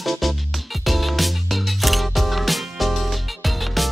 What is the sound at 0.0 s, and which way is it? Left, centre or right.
Music, centre.